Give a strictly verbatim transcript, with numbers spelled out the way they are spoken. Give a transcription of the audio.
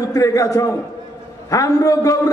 उत्रेका छौँ। हाम्रो गौरव।